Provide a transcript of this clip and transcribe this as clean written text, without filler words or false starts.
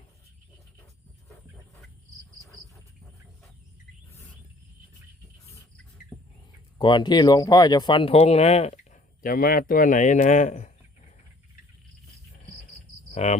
ก่อนที่หลวงพ่อจะฟันธงนะ จะมาตัวไหนนะ